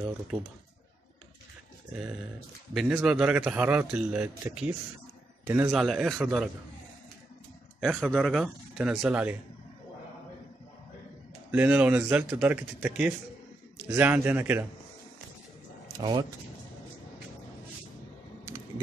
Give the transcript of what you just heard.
الرطوبة. بالنسبة لدرجة حرارة التكييف تنزل على آخر درجة، آخر درجة تنزل عليها، لأن لو نزلت درجة التكييف زي عندنا كده اهوت.